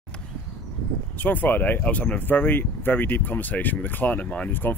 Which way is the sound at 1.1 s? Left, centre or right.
Left.